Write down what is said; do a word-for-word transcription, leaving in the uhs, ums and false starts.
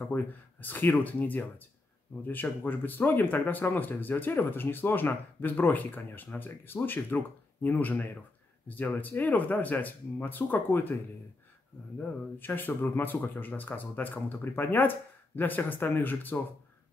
Никакой схирут не делать. Вот если человек хочет быть строгим, тогда все равно следует сделать эйрув. Это же несложно, без брохи, конечно, на всякий случай, вдруг не нужен эйрув. Сделать эйрув, да, взять мацу какую-то или, да, чаще всего берут мацу, как я уже рассказывал, дать кому-то приподнять для всех остальных жильцов.